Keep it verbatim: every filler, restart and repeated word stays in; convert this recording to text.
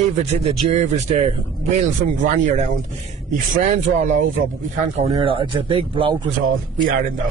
David's in the Jervis there, wheeling some granny around. My friends are all over, but we can't go near that. It's a big bloke was all. We are in the